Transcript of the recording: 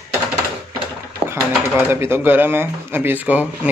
खाने के बाद अभी तो गर्म है, अभी इसको।